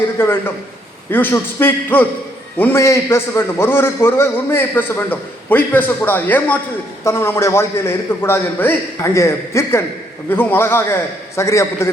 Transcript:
இருக்க வேண்டும். You should speak truth. உண்மையை பேச வேண்டும். ஒருவருக்கு ஒருவர் உண்மையை பேச வேண்டும். பொய் பேசக்கூடாது. ஏமாற்று தனம் நம்முடைய வாழ்க்கையில் இருக்கக்கூடாது என்பதை அங்கே தீர்க்கன் மிகவும் அழகாக சகரியா புத்தகத்தில்.